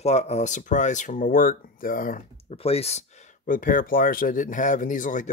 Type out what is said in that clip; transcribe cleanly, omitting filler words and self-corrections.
surprise from my work to replace with a pair of pliers that I didn't have, and these look like the